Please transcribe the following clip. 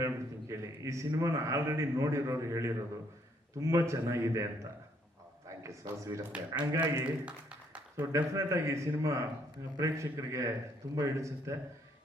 ಹೇಳ್ಬಿಡ್ತೀನಿ ಕೇಳಿ, ಈ ಸಿನಿಮಾನ ಆಲ್ರೆಡಿ ನೋಡಿರೋರು ಹೇಳಿರೋದು ತುಂಬ ಚೆನ್ನಾಗಿದೆ ಅಂತ. Thank you, so sweet of. ಹಂಗಾಗಿ ಸೊ ಡೆಫಿನೆಟ್ ಆಗಿ ಈ ಸಿನಿಮಾ ಪ್ರೇಕ್ಷಕರಿಗೆ ತುಂಬ ಹಿಡಿಸುತ್ತೆ.